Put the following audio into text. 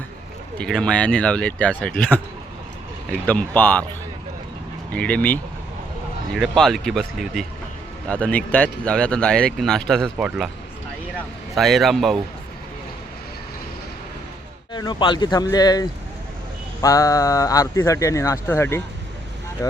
तिकडे मयाने लावले त्या साईडला एकदम पार. इकडे मी, इकडे पालखी बसली होती. तर आता निघतायत, जाऊया आता डायरेक्ट नाश्ताच्या स्पॉटला. साईराम भाऊ. पालखी थांबली आहे आरतीसाठी आणि नाश्त्यासाठी. तर.